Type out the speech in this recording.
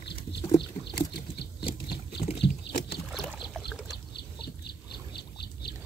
(no speech)